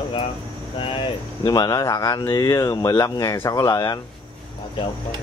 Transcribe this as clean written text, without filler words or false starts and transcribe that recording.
Nhưng mà nói thật anh đi, 15 ngàn sao có lời anh? 30.